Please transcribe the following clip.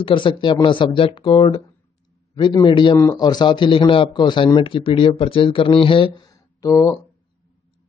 कर सकते हैं अपना subject code with medium और साथ ही लिखना है आपको असाइनमेंट की PDF purchase करनी है। तो।